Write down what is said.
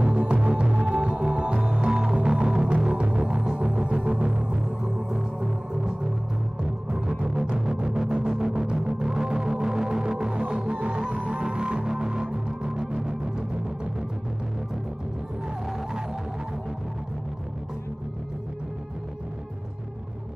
(no speech)